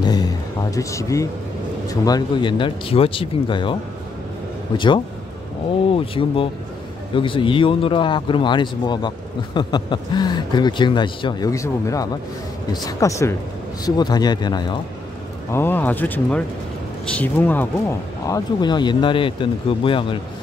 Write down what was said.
네, 아주 집이 정말 그 옛날 기와집인가요? 그죠? 오, 지금 뭐 여기서 이리 오너라 그러면 안에서 뭐가 막 그런 거 기억나시죠? 여기서 보면 아마 이 삿갓을 쓰고 다녀야 되나요? 아주 정말 지붕하고 아주 그냥 옛날에 했던 그 모양을.